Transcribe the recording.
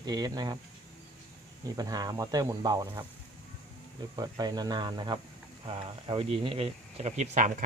AS นะครับ มีปัญหามอเตอร์หมุนเบานะครับ หรือเปิดไปนานๆนะครับLED นี่ก็จะกระพริบ3ครั้ง